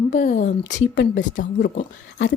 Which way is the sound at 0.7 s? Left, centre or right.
Left.